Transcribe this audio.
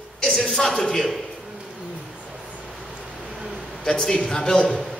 is in front of you. That's deep, huh, Billy?